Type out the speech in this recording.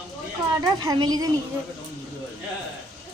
কলাটা ফ্যামিলিতে নিয়ে যাবে।